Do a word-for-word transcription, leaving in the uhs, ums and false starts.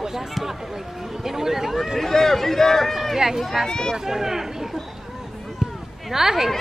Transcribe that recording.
Yes, but like in order to Be there, be there. Yeah, he has to work one day a week. Nice.